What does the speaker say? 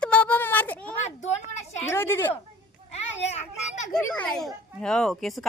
बाबा मारते. दोन वेळा शाळेत दीदी. गेलो. हा, घरीच राहिलो. हो, केस.